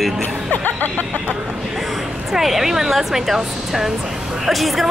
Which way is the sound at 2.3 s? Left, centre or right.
Centre.